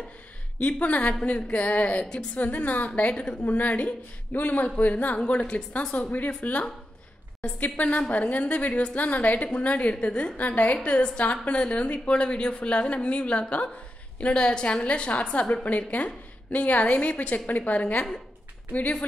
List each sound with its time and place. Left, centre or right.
0.6 s a woman's voice: left
3.1 s a woman's voice: centre
3.4 s a woman's voice: left
6.1 s speech: left
7.6 s a woman's voice: left